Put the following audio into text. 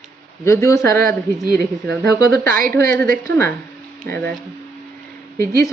যদিও সারা রাত ভিজিয়ে রেখেছিলাম। দেখো কত টাইট হয়ে আছে, দেখছো না? হ্যাঁ দেখো, ভিজিয়ে।